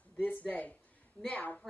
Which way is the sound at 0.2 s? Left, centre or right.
Left.